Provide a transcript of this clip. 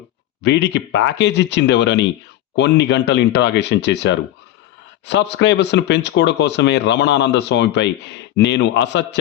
వీడికి ప్యాకేజ్ ఇచ్చిందెవరని కొన్ని గంటలు ఇంటరాగేషన్ చేశారు. సబ్స్క్రైబర్స్ను పెంచుకోవడం కోసమే రమణానంద స్వామిపై నేను అసత్య